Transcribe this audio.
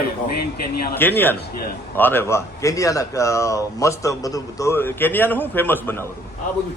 Main કેનિયાના. કેનિયાનું? Yeah. અરે વાહ, કેનિયાના મસ્ત બધું. તો કેનિયાનું શું ફેમસ બનાવવાનું? આ બધું.